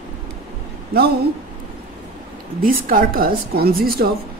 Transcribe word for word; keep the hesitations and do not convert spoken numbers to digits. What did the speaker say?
Now this carcass consists of